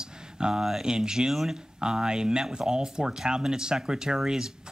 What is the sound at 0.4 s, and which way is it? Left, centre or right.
Speech, centre.